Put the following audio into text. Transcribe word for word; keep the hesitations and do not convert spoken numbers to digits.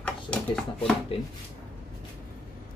So, test na po natin.